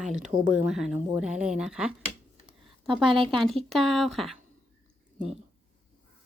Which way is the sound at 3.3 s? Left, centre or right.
Centre.